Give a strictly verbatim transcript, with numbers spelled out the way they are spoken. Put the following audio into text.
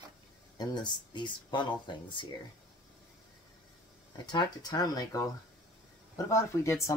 And this, these funnel things here. I talked to Tom and I go, what about if we did something?